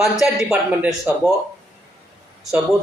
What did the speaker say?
পঞ্চায়েত ডিপার্টমেন্টের সর্ব।